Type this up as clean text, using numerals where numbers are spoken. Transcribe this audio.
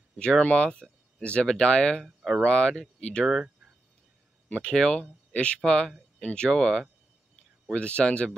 Jeremoth, Zebadiah, Arad, Eder, Michael, Ishpah, and Joah were the sons of